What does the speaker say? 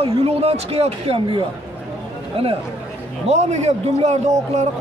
Yulug'dan chiqyapti ekan bu yoq. Ana nomiga dumlarda oqlari.